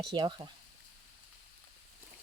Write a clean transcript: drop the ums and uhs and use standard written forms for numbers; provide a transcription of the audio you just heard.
เขียวค่ะ